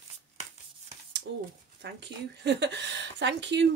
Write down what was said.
Oh, thank you. Thank you,